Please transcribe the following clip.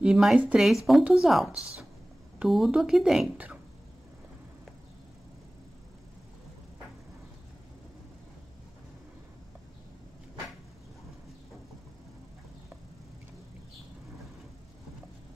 E mais 3 pontos altos, tudo aqui dentro.